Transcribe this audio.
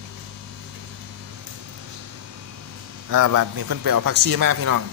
บาดนี้เพิ่นไปเอาผักชีมาพี่น้อง